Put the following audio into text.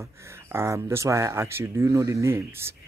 That's why I asked you, do you know the names?